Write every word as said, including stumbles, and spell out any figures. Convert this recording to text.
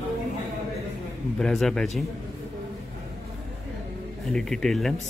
Brezza badging, L E D tail lamps.